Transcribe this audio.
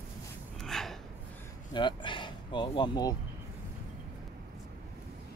Yeah, right, one more.